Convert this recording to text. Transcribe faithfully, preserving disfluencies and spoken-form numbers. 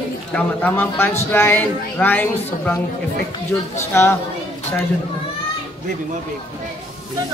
Tama-tama ang punchline, rhymes, sobrang effect jud siya. Siya jud. Baby mo, baby.